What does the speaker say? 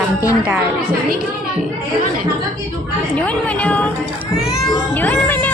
Jumping তাৰ। ধুনমুনু, ধুনমুনু।